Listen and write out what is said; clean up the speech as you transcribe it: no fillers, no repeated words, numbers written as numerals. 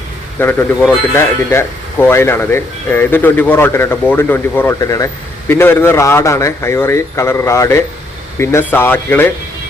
ഇതാണ് 24 വോൾട്ടിന്റെ ഇതിന്റെ കോയിലാണത്. ഇത് 24 വോൾട്ടിനാണ്, ബോർഡും 24 വോൾട്ടിനാണ്. പിന്നെ വരുന്നത് റാഡാണ്, ഐവറി കളർ റാഡ്. പിന്നെ സാക്കിള്.